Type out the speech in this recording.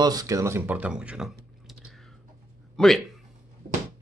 Que no nos importa mucho, ¿no? Muy bien.